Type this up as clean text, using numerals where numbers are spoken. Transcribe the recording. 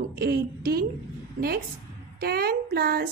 18. Next, 10 plus